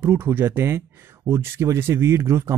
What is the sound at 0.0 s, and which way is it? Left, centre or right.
Speech, right.